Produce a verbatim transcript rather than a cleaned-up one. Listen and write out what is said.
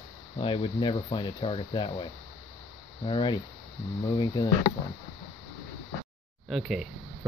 I would never find a target that way. Alrighty, moving to the next one. Okay.